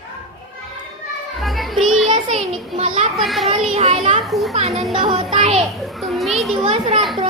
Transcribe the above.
प्रिय सैनिक, मला पत्र लिहायला खूप आनंद होत आहे. तुम्ही दिवस रात्र.